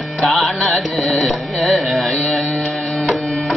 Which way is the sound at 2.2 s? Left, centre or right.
Centre.